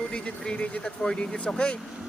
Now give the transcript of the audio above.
2 digit, 3 digit at 4 digits. Okay.